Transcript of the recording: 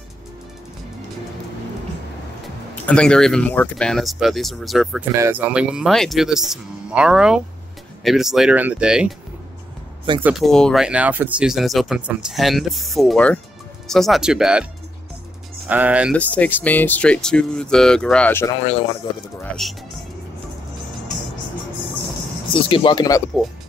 I think there are even more cabanas, but these are reserved for cabanas only. We might do this tomorrow, maybe just later in the day. I think the pool right now for the season is open from 10 to 4, so it's not too bad. And this takes me straight to the garage. I don't really want to go to the garage. So let's keep walking about the pool.